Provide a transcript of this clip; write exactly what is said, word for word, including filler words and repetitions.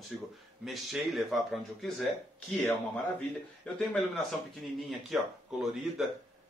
Consigo mexer e levar para onde eu quiser, que é uma maravilha. Eu tenho uma iluminação pequenininha aqui, ó, colorida.